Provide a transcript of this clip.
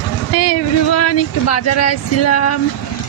হ্যাঁ এভরিওয়ান, একটু বাজারে আসছিলাম।